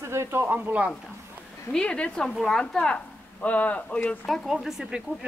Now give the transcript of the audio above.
Da je to ambulanta. Nije, deco, ambulanta, jel tako ovde se prikuplja.